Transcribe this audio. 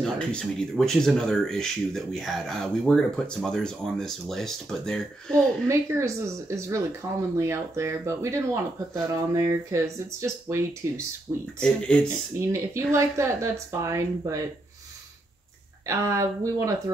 Not too sweet either, which is another issue that we had. We were going to put some others on this list, but they're... Well, Maker's is really commonly out there, but we didn't want to put that on there because it's just way too sweet. It's... I mean, if you like that, that's fine, but we want to throw